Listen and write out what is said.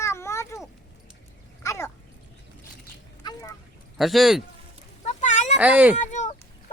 મોટું. હાલો હાલો. હર્ષિત. પપ્પા, હાલો. એ. મોટું.